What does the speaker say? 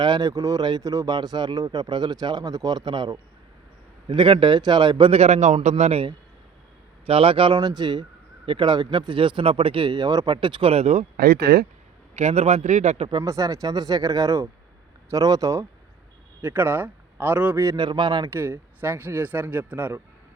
ప్రయాణికులు, రైతులు, బాటసారులు, ఇక్కడ ప్రజలు చాలామంది కోరుతున్నారు. ఎందుకంటే చాలా ఇబ్బందికరంగా ఉంటుందని చాలా కాలం నుంచి ఇక్కడ విజ్ఞప్తి చేస్తున్నప్పటికీ ఎవరు పట్టించుకోలేదు. అయితే కేంద్ర మంత్రి డాక్టర్ పెమ్మసాని చంద్రశేఖర్ గారు చొరవతో ఇక్కడ ఆర్ఓబి నిర్మాణానికి శాంక్షన్ చేశారని చెప్తున్నారు.